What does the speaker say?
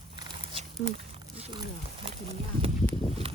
ไม่กินยากไม่กินยาก